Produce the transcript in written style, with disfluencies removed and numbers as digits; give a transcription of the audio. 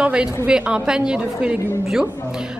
On va y trouver un panier de fruits et légumes bio.